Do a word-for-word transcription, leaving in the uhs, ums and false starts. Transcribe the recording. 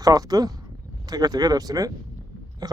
Kalktı. Teker teker hepsini.